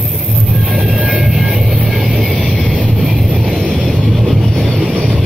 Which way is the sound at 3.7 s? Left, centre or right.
Centre.